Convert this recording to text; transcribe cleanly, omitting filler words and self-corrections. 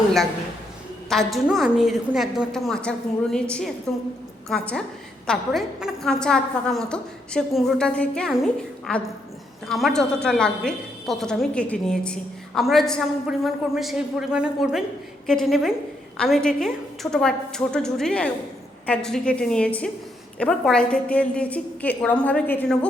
লাগবে। তার জন্য আমি দেখুন একদম একটা মাচার কুমড়ো নিয়েছি, একদম কাঁচা, তারপরে মানে কাঁচা আধ পাকা মতো। সে কুমড়োটা থেকে আমি আমার যতটা লাগবে ততটা আমি কেটে নিয়েছি। আমরা যেমন পরিমাণ করবেন সেই পরিমাণে করবেন, কেটে নেবেন। আমি এটাকে ছোটো ঝুড়ি এক ঝুড়ি কেটে নিয়েছি। এবার কড়াইতে তেল দিয়েছি, ওরমভাবে কেটে নেবো।